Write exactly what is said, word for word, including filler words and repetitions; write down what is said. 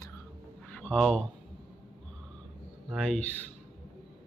Wow, nice.